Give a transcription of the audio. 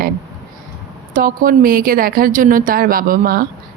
তখন মেয়েকে দেখার জন্য তার বাবা মা।